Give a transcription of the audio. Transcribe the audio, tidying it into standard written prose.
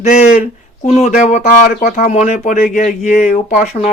কোনো দেবতার কথা মনে পড়ে গিয়ে উপাসনা।